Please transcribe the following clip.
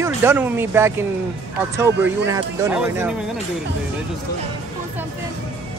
You would have done it with me back in October, you wouldn't have to done it right now. I wasn't even gonna do it today. They just Something.